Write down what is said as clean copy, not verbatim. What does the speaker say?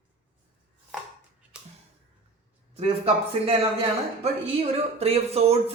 Three of കപ്സിന്റെ എനർജിയാണ്. ഇപ്പം ഈ ഒരു three of swords.